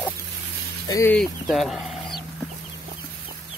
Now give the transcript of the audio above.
Eita!